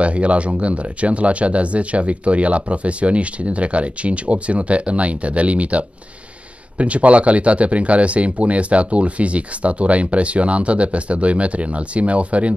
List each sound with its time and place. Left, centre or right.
0.0 s speech: right